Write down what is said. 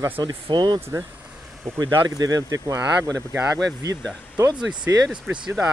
Preservação de fontes, né? O cuidado que devemos ter com a água, né? Porque a água é vida. Todos os seres precisam da